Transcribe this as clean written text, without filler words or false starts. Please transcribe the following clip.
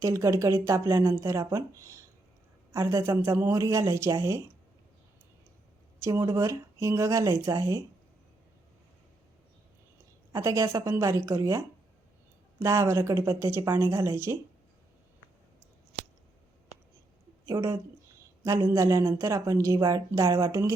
तेल कडकडीत तापल्यानंतर आपण अर्धा चमचा मोहरी घालायची आहे. चिमूटभर हिंग घालायचं आहे. आता गॅस आपण बारीक करूया. 10-12 कढीपत्त्याचे पाने घालायची. एवढं घालून झाल्यानंतर आपण जी डाळ वाटून घेतली.